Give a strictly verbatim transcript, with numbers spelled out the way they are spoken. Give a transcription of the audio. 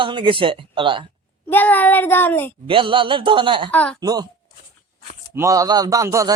গেছে ওরা? বেলালের দোকানে। বেলালের দোকানে? হ্যাঁ। নো মরার বান্ধ।